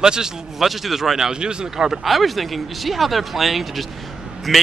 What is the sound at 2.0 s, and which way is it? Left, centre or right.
Speech, centre.